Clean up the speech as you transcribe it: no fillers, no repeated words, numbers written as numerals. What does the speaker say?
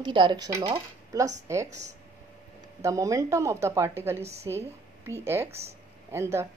The direction of plus x, the momentum of the particle is say px and the